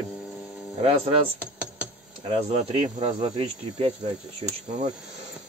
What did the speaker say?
Раз, раз. Раз, два, три. Раз, два, три, четыре, пять. Давайте счетчик на ноль.